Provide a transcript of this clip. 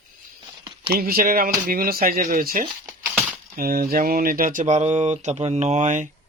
কিংফিশারের আমাদের বিভিন্ন সাইজের রয়েছে, যেমন এটা হচ্ছে 12, তারপর 9।